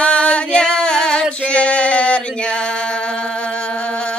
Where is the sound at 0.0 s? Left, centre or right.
Left.